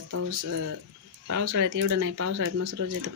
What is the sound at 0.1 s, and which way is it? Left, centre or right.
Speech, right.